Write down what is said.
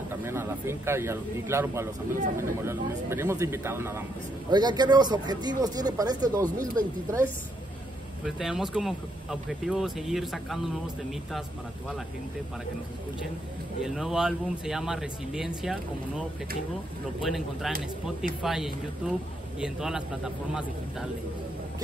También a la finca y claro, para los amigos también de Morelos. Venimos de invitados nada más. Oigan, ¿qué nuevos objetivos tiene para este 2023? Pues tenemos como objetivo seguir sacando nuevos temitas para toda la gente, para que nos escuchen. Y el nuevo álbum se llama Resiliencia, como nuevo objetivo. Lo pueden encontrar en Spotify, en YouTube y en todas las plataformas digitales.